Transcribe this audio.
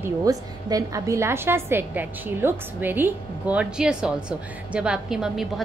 Videos, then Abhilasha said that she looks very gorgeous also. जब आपकी mummy बहुत